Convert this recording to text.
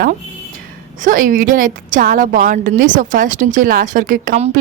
So ఈ వీడియోని అయితే చాలా బాగుంటుంది. సో ఫస్ట్ నుంచి లాస్ట్ వరకు కంప్లీట్.